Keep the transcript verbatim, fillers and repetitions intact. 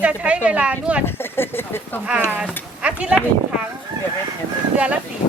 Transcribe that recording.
จะใช้เวลานวด อ่าอาทิตย์ละหนึ่งครั้ง เดือนละสี่